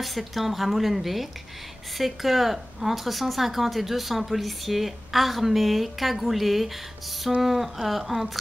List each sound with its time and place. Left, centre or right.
0.0 s a woman's voice: centre